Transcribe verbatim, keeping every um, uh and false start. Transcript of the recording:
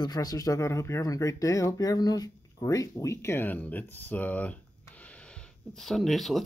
The Professor's Dugout. I hope you're having a great day. I hope you're having a great weekend. It's uh, it's Sunday, so let's.